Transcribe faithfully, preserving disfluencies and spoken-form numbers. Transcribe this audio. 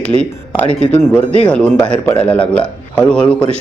घेतली आणि तिथून वर्दी घालून बाहेर पडायला लागला. हळूहळू परिस्थिती.